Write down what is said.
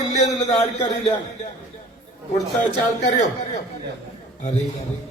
ഇല്ലേ എന്നുള്ളത് ആർക്കറിയില്ല. കൊടുത്തയച്ച ആൾക്കറിയോ? അറിയില്ല.